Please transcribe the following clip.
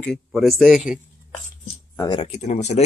Por este eje. A ver, aquí tenemos el eje.